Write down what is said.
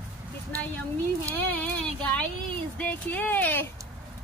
कितना यम्मी है गाइस, देखिए।